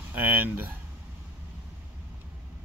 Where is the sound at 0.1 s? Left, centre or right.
Right.